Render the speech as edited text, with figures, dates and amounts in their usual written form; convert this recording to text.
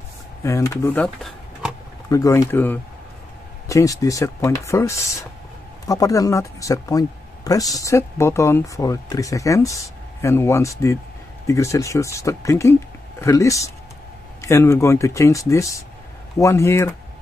And to do that, we're going to change the set point first. Papalitan natin yung set point. Press set button for 3 seconds, and once the degree Celsius start blinking, release. And we're going to change this one here.